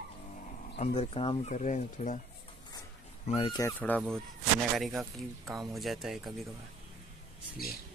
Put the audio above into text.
अंदर काम कर रहे हैं थोड़ा, हमारे क्या थोड़ा बहुत मीनाकारी का भी काम हो जाता है कभी कभार, इसलिए।